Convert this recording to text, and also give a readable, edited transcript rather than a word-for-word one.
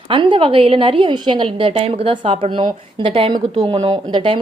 அந்த வகையில் நிறைய விஷயங்கள், இந்த டைமுக்கு தான் சாப்பிடணும், இந்த டைமுக்கு தூங்கணும், இந்த டைமில்.